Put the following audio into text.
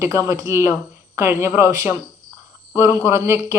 എടുക്കാൻ പറ്റില്ലല്ലോ. കഴിഞ്ഞ പ്രാവശ്യം വെറും കുറഞ്ഞ.